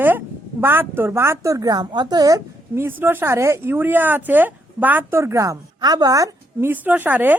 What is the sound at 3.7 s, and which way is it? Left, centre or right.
Speech, right.